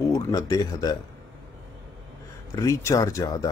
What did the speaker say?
ಪೂರ್ಣ ದೇಹದ ರೀಚಾರ್ಜ್ ಆದ.